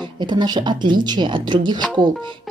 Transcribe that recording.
Это наше отличие от других школ.